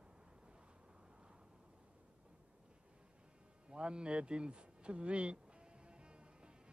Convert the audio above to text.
118 3.